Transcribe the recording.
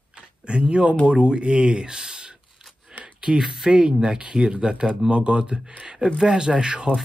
Nyomorú ész, ki fénynek hirdeted magad, vezess, ha